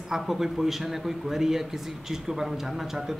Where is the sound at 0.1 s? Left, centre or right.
Centre.